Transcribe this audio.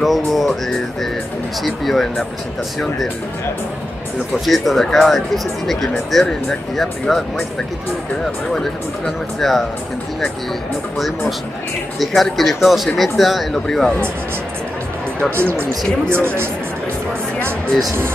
Logo del municipio en la presentación de los folletos de acá, ¿qué se tiene que meter en una actividad privada como esta? ¿Qué tiene que ver? Bueno, es la cultura nuestra argentina que no podemos dejar que el Estado se meta en lo privado. El cartel del municipio es